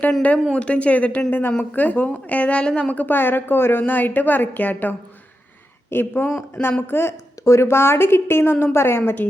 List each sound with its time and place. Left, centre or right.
0.5 s a woman's voice: centre; by 9.2 s left